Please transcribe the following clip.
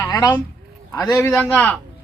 అనడం, అదేవిధంగా.